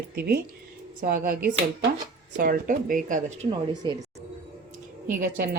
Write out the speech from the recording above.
ಇರ್ತೀವಿ. ಸೊ ಹಾಗಾಗಿ ಸ್ವಲ್ಪ ಸಾಲ್ಟು ಬೇಕಾದಷ್ಟು ನೋಡಿ ಸೇರಿಸಿ. ಈಗ ಚೆನ್ನಾಗಿ.